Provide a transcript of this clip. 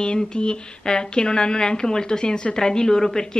Che non hanno neanche molto senso tra di loro, perché